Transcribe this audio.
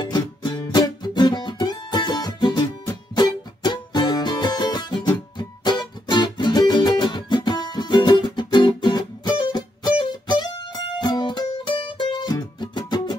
(no speech)